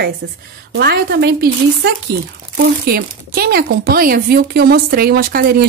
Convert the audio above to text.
Peças. Lá eu também pedi isso aqui, porque quem me acompanha viu que eu mostrei umas cadeirinhas.